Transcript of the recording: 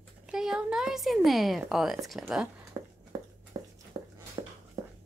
Bloody old nose in there. Oh, that's clever.